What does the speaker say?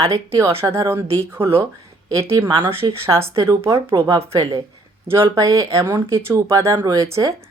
আরেকটি অসাধারণ দিক হলো এটি মানসিক স্বাস্থ্যের উপর প্রভাব ফেলে। জলপাইয়ে এমন কিছু উপাদান রয়েছে।